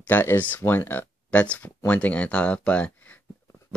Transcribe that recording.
That's one thing I thought of, but.